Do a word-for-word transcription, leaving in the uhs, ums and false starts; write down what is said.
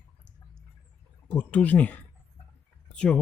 Потужні цього.